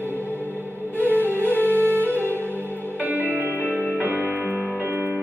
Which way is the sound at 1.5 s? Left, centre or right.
Left.